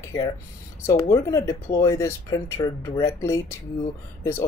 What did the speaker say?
Here. So we're going to deploy this printer directly to this.